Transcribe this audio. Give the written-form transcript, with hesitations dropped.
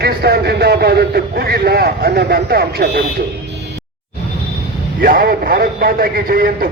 ಪಾಕಿಸ್ತಾನ್ ಜಿಂದಾಬಾದ್ ಅಂತ ಕೂಗಿಲ್ಲ ಅನ್ನೋದಂತ ಅಂಶ ಬಂತು. ಯಾವ ಭಾರತ್ ಮಾತಾಕಿ ಜೈ ಅಂತ.